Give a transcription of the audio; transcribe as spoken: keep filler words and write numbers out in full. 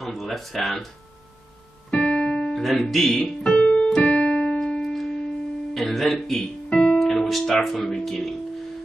On the left hand, then D, and then E, and we start from the beginning.